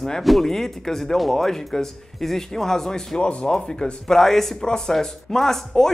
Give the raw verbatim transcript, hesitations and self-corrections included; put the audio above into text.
né, políticas, ideológicas, existiam razões filosóficas para esse processo. Mas hoje